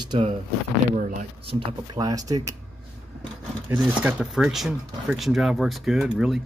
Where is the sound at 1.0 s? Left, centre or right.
Right.